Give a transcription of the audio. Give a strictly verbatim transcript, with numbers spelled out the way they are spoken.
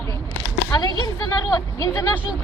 Але він за народ, він за нашу.